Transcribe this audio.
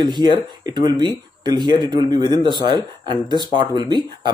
Till here it will be within the soil, and this part will be